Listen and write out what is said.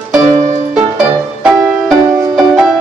(no speech)